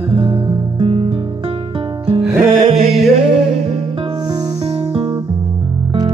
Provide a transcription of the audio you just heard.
And yes.